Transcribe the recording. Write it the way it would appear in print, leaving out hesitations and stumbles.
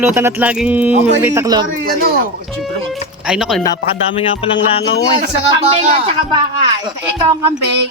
Lutan at laging may taklob. Pare, ano? Ay nako, napakadami nga palang langaw eh. Yan, saka baka. Kambing at saka baka. Ito ang kambing.